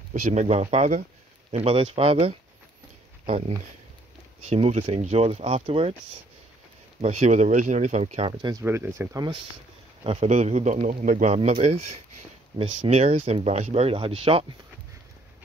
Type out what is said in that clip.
Which is my grandfather, my mother's father, and she moved to St. Joseph afterwards. But she was originally from Carrington's village in St. Thomas. And for those of you who don't know who my grandmother is, Miss Mears in Branchbury that had the shop.